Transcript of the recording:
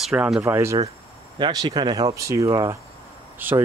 Around the visor. It actually kind of helps you show